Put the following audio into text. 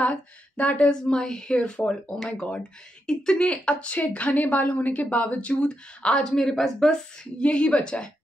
That is my hair fall. Oh my God, इतने अच्छे घने बाल होने के बावजूद आज मेरे पास बस यही बचा है।